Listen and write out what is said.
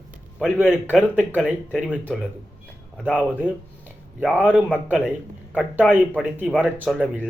பல்வேறு கருத்துக்களை தெரிவித்துள்ளது. அதாவது, யாரும் மக்களை கட்டாயப்படுத்தி வரச் சொல்லவில்லை.